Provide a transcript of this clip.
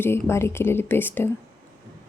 बारीक केलेली पेस्ट.